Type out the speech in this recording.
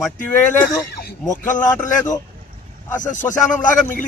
మట్టి వేయలేదు, మొక్కలు నాటలేదు, అసలు శ్మశానం లాగా మిగిలి.